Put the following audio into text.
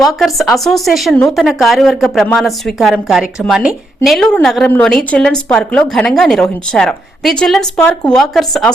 Walkers association నూతన కార్యవర్గ ప్రమాణ స్వీకారం కార్యక్రమాన్ని నెల్లూరు నగరంలోని చిల్డ్రన్స్ పార్క్ లో ఘనంగా నిర్వహించారు. The children's park walkers.